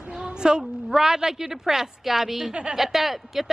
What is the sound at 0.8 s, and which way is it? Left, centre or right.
Speech, centre.